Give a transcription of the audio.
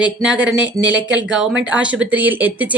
രത്നാകരനെ Nilakkal government ആശുപത്രിയിൽ എത്തിച്ച.